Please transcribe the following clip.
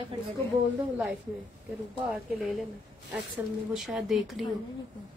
उसको बोल दो लाइफ में कि रूपा आके ले लेना एक्सल में, वो शायद देख रही हो।